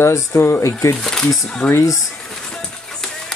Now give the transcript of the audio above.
Does throw a good decent breeze.